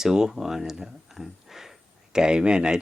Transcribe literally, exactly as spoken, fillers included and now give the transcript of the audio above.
สูนั่นแหละ ไก่แม่ไหน